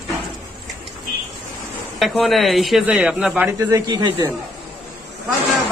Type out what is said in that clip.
এখন এসে যাই আপনার বাড়িতে যাই কি খাইতেন?